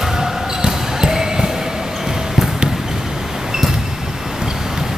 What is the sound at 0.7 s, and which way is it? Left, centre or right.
Basketball bounce, centre.